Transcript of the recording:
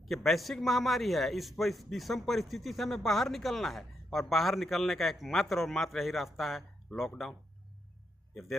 कि वैश्विक महामारी है, इस विषम परिस्थिति से हमें बाहर निकलना है और बाहर निकलने का एकमात्र और मात्र यही रास्ता है, लॉकडाउन।